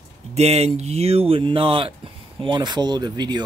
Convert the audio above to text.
then you would not want to follow the video.